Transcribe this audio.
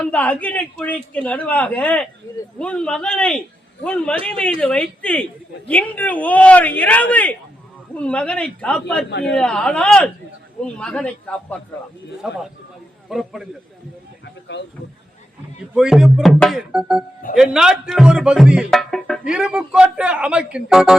அந்த அக்னி குழிக்கு நடுவாக உன் மகனை உன் மடி மீது வைத்து இன்று ஓர் இரவு உன் மகனை காப்பாற்றிய ஆனால் உன் மகனை காப்பாற்றலாம். புறப்படுங்கள். இப்பொழுது புறப்படுகிறேன். என் நாட்டில் ஒரு பகுதியில் இரும்பு கோட்டை அமைக்கின்றேன்.